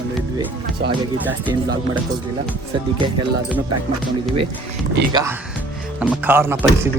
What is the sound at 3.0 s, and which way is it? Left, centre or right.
Speech, centre.